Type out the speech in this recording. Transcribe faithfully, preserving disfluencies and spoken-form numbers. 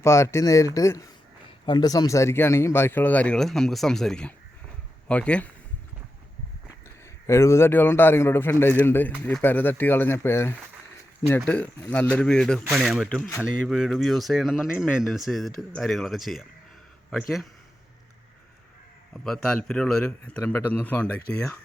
Party നേരിട്ട് കണ്ട് സംസാരിക്കുകയാണെങ്കിൽ ബാക്കിയുള്ള കാര്യങ്ങൾ നമുക്ക് സംസാരിക്കാം. ഓക്കെ, എഴുപത് അടിയോളം tarring road frontage ഉണ്ട്. ഈ പെര തട്ടി കളഞ്ഞ കഴിഞ്ഞിട്ട് നല്ലൊരു വീട് പണിയാൻ പറ്റും. അല്ലെങ്കിൽ വീട് യൂസ് ചെയ്യണമെന്നുണ്ടെങ്കിൽ മെയിന്റനൻസ് ചെയ്തിട്ട് കാര്യങ്ങളൊക്കെ ചെയ്യാം. ഓക്കെ, അപ്പോൾ താല്പര്യമുള്ളവർ എത്രയും പെട്ടെന്ന് കോൺടാക്റ്റ് ചെയ്യുക.